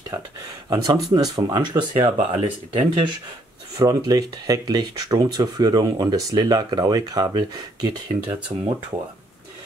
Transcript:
Hat. Ansonsten ist vom Anschluss her aber alles identisch. Frontlicht, Hecklicht, Stromzuführung und das lila-graue Kabel geht hinter zum Motor.